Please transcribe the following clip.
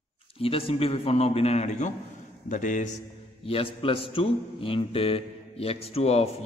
இதை சிம்பிளிஃபை பண்ணோம் அப்படின்னா என்ன கிடைக்கும்? That is s plus 2 into x2 of.